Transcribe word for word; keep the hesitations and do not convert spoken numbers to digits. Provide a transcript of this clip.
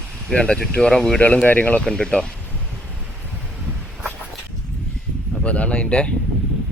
ഇത് കണ്ടോ, ചുറ്റുപുറം വീടുകളും കാര്യങ്ങളൊക്കെ ഉണ്ട് കേട്ടോ. അപ്പോൾ അതാണ് അതിന്റെ.